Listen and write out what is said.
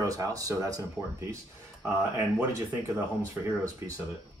House, so that's an important piece. And what did you think of the Homes for Heroes piece of it?